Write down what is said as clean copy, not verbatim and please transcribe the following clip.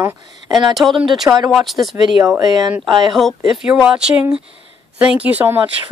And I told him to try to watch this video, and I hope if you're watching, thank you so much.